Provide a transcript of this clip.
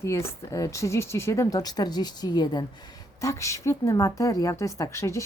Jest 37 do 41. Tak świetny materiał, to jest tak, 60.